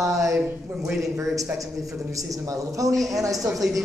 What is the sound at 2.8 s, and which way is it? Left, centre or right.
Speech, right.